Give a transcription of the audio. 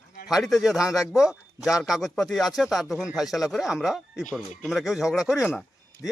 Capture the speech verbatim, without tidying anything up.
ফাঁড়িতে যে ধান রাখবো, যার কাগজপাতি আছে তার তখন ফাইসলা করে আমরা ই করবো, তোমরা কেউ ঝগড়া করিও না। দিয়ে।